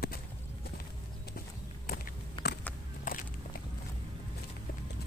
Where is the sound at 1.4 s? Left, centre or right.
Left.